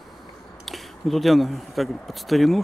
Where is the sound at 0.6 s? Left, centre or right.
Centre.